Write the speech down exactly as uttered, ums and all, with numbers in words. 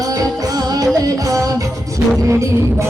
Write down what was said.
चालला शिर्डी.